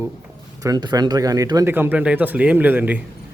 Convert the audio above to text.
Front fender కానీ ఎటువంటి complaint అయితే అసలు ఏం లేదండి.